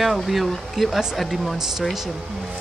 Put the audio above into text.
Will give us a demonstration.